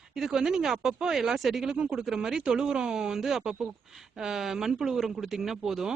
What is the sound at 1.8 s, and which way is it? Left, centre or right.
Speech, right.